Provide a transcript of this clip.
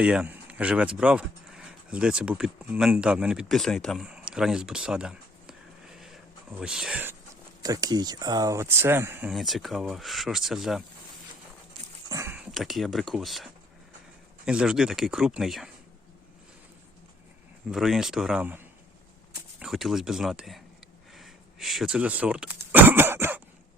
Я живець брав, здається, був да, в мене підписаний там ранець ботсада. Ось такий. А оце мені цікаво, що ж це за такий абрикос. Він завжди такий крупний, в районі 100 грам. Хотілося б знати, що це за сорт.